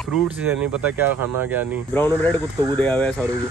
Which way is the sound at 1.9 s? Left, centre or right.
Centre.